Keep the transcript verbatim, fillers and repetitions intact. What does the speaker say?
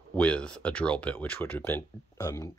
with a drill bit, which would have been um,